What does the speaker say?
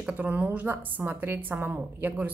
Которую нужно смотреть самому. Я говорю,